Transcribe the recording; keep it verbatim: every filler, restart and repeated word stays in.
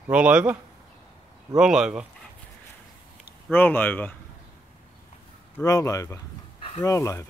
Roll over, roll over, roll over, roll over, roll over.